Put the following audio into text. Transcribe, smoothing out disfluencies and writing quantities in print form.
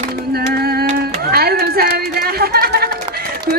아유, 감사합니다.